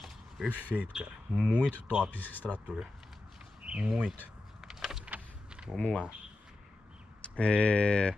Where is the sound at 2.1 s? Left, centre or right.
Left.